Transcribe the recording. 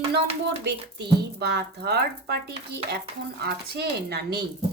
নম্বর ব্যক্তি বা third party কি এখন আছে না নেই?